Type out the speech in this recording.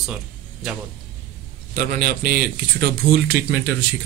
বছর যাবৎ। তার মানে আপনি কিছুটা ভুল ট্রিটমেন্টেরও শিকার।